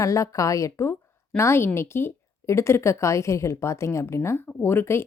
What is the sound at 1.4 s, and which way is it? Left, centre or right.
A woman's voice, left.